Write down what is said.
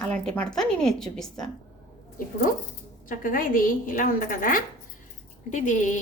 అలాంటి మడత నేను వేసి చూపిస్తాను. ఇప్పుడు చక్కగా ఇది ఇలా ఉంది కదా, అంటే ఇది.